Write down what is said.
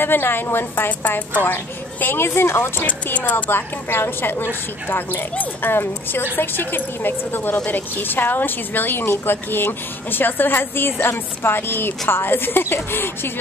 791554. Fang is an ultra female black and brown Shetland sheepdog mix. She looks like she could be mixed with a little bit of Keeshond. She's really unique looking, and she also has these spotty paws. She's